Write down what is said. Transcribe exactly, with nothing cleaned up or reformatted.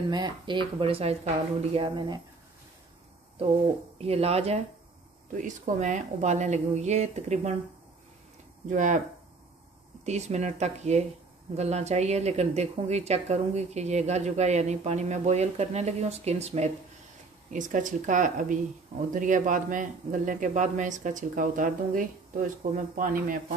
मैं एक बड़े साइज़ का आलू लिया मैंने, तो ये लार्ज है, तो इसको मैं उबालने लगी हूँ। ये तकरीबन जो है तीस मिनट तक ये गलना चाहिए, लेकिन देखूँगी, चेक करूँगी कि ये गल चुका है या नहीं। पानी में बॉयल करने लगी हूँ स्किन समेत। इसका छिलका अभी उधर ही है, बाद में गलने के बाद मैं इसका छिलका उतार दूँगी। तो इसको मैं पानी में।